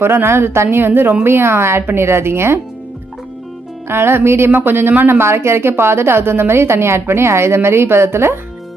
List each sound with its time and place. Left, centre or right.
0.0 s a woman's voice: right
1.2 s speech: right
3.8 s speech: right